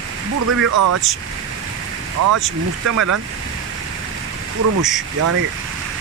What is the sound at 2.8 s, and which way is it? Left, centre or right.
Speech, right.